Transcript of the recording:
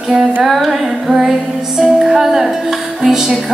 Together, embracing color, we should.